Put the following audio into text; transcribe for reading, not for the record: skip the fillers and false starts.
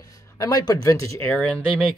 I might put Vintage Air in. They make